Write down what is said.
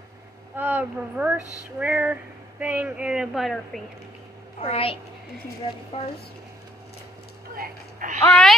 A reverse rare thing and a Butterfree. Alright, you can grab it first. Alright.